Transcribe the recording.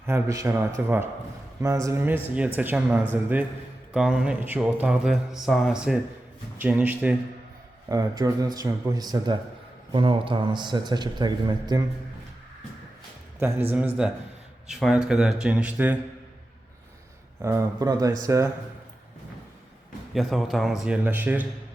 Hər bir şəraiti var. Mənzilimiz yelçəkən mənzildir. Qanuni 2 otaqdır. Sahəsi genişdir. Gördüyünüz kimi bu hissədə qonaq otağını sizə çəkib təqdim etdim. Dəhlizimiz də kifayət qədər genişdir. Burada isə yataq otağımız yerləşir.